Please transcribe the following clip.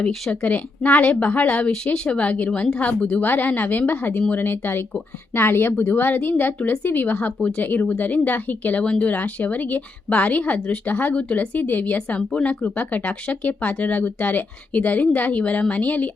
ವೀಕ್ಷಕರೇ, ನಾಳೆ ಬಹಳ ವಿಶೇಷವಾಗಿರುವಂತಹ ಬುಧವಾರ ನವೆಂಬರ್ 13ನೇ ತಾರೀಕು. ನಾಳೆಯ ಬುಧವಾರದಿಂದ ತುಳಸಿ ವಿವಾಹ ಪೂಜೆ ಇರುವುದರಿಂದ ಈ ಕೆಲವೊಂದು ರಾಶಿಯವರಿಗೆ ಭಾರಿ ಅದೃಷ್ಟ ಹಾಗೂ ತುಳಸಿ ದೇವಿಯ ಸಂಪೂರ್ಣ ಕೃಪಾ ಕಟಾಕ್ಷಕ್ಕೆ ಪಾತ್ರರಾಗುತ್ತಾರೆ. ಇದರಿಂದ ಇವರ ಮನೆಯಲ್ಲಿ.